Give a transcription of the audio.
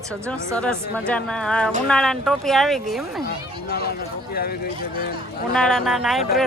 છો જો, સરસ મજાના આ ઉનાળાની ટોપી આવી ગઈ એમ ને? ઉનાળાના ટોપી આવી ગઈ છે બેન. ઉનાળાના નાઇટ ડ્રેસ.